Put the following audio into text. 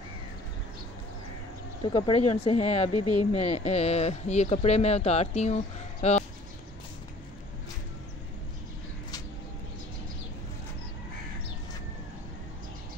तो कपड़े जो से हैं अभी भी मैं ये कपड़े मैं उतारती हूँ।